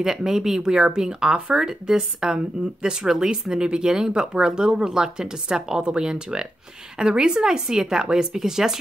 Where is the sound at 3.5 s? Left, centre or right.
Right.